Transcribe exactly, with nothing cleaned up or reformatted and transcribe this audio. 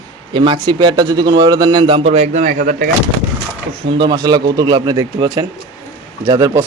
এই মাক্সি পেয়ারটা যদি কোনো ভাবে নেন, দাম পড়বে একদম এক হাজার টাকা। খুব সুন্দর মাসাল্লাহ কবুতরগুলো আপনি দেখতে পাচ্ছেন। যাদের পছন্দ।